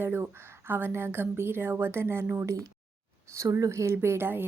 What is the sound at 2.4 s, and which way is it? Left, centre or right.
A woman's voice, right.